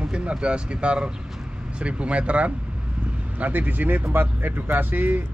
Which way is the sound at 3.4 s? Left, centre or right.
Right.